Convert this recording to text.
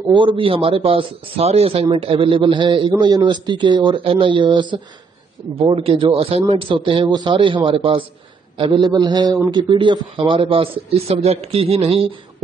और भी हमारे पास सारे असाइनमेंट अवेलेबल हैं। इग्नू यूनिवर्सिटी के और NIOS board के जो असाइनमेंट्स होते हैं वो सारे हमारे पास अवेलेबल हैं। उनकी PDF हमारे पास इस सब्जेक्ट की ही नहीं।